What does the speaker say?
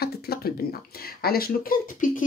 تطلق البنه. علاش؟ لو كان تبيكي.